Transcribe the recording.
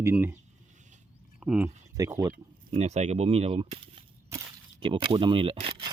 ดินนี่ ใส่ขวดเนี่ย ใส่กะบ่มีแล้วผม เก็บเอาขวดนำมันนี่แหละ